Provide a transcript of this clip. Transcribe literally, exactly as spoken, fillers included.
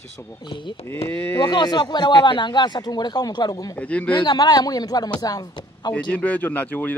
Kisoboka. Eh. Ewaka osobola kubeerawo abaana nga asatu ng'olekawo omutwalo gumu, Ekintu naye nga malaaya muli emitwalo musanvu. Ekintu ekyo nakiwulira.